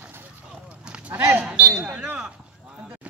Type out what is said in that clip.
Atin.